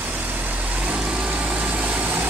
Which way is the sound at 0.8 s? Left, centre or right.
Right.